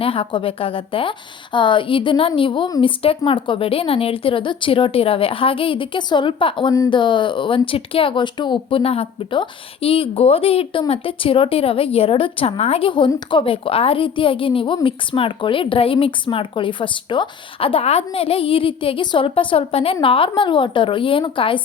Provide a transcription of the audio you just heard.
ಹಾಕೋಬೇಕಾಗತ್ತೆ. ಇದನ್ನು ನೀವು ಮಿಸ್ಟೇಕ್ ಮಾಡ್ಕೋಬೇಡಿ, ನಾನು ಹೇಳ್ತಿರೋದು ಚಿರೋಟಿ ರವೆ. ಹಾಗೆ ಇದಕ್ಕೆ ಸ್ವಲ್ಪ ಒಂದು ಒಂದು ಚಿಟಿಕೆ ಆಗೋಷ್ಟು ಉಪ್ಪನ್ನ ಹಾಕ್ಬಿಟ್ಟು ಈ ಗೋಧಿ ಹಿಟ್ಟು ಮತ್ತು ಚಿರೋಟಿ ರವೆ ಎರಡು ಚೆನ್ನಾಗಿ ಹೊಂದ್ಕೋಬೇಕು. ಆ ರೀತಿಯಾಗಿ ನೀವು ಮಿಕ್ಸ್ ಮಾಡ್ಕೊಳ್ಳಿ, ಡ್ರೈ ಮಿಕ್ಸ್ ಮಾಡ್ಕೊಳ್ಳಿ ಫಸ್ಟು. ಅದಾದಮೇಲೆ ಈ ರೀತಿಯಾಗಿ ಸ್ವಲ್ಪ ಸ್ವಲ್ಪನೇ ನಾರ್ಮಲ್ ವಾಟರು, ಏನು ಕಾಯಿಸಿ.